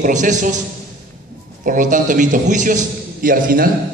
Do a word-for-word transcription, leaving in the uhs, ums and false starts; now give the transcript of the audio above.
Procesos, por lo tanto emito juicios y al final.